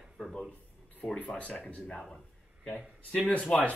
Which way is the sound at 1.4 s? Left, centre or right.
Left.